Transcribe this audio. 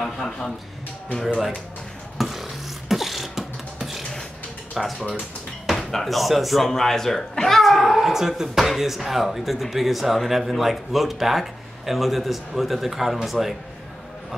And we were like, fast forward. That fell off the drum riser. Dude, he took the biggest L. He took the biggest L. And then Evan like looked back and looked at the crowd and was like,